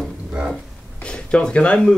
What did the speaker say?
That. Jonathan, can I move?